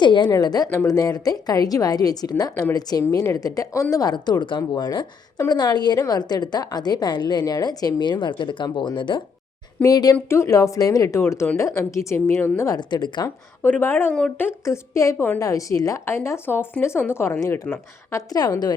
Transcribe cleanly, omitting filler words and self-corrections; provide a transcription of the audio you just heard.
ചെയ്യാനുള്ളത് നമ്മൾ നേരത്തെ കഴുകി വാരി വെച്ചിരുന്ന നമ്മുടെ ചെമ്മീൻ എടുത്തിട്ട് ഒന്ന് വറുത്ത് കൊടുക്കാൻ പോവാണ്. നമ്മൾ നാളികേരം വറുത്തെടുത്ത അതേ പാനിൽ തന്നെയാണ് ചെമ്മീനും വറുത്തെടുക്കാൻ പോകുന്നത്. Medium to law ഫ്ലെയിമിൽ ഇട്ട് കൊടുത്തുകൊണ്ട് നമുക്ക് ഈ ചെമ്മീൻ ഒന്ന് വറുത്തെടുക്കാം. ഒരുപാട് അങ്ങോട്ട് ക്രിസ്പിയായി പോകേണ്ട ആവശ്യമില്ല. അതിന്റെ ആ സോഫ്റ്റ്നെസ് ഒന്ന് കുറഞ്ഞ് കിട്ടണം. അത്ര ആവുന്നത്.